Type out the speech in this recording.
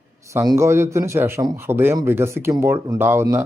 സങ്കോചത്തിനു ശേഷം ഹൃദയം വികസിക്കുമ്പോൾ ഉണ്ടാവുന്ന